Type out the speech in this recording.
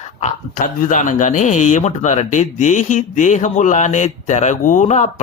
తద్విధానంగానే ఏమంటున్నారంటే దేహి దేహములానే తెరగూన.